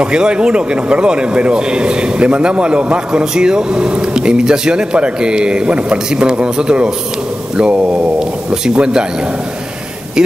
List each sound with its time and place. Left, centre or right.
0.0 s speech: centre
8.2 s a sound: centre
10.2 s speech: centre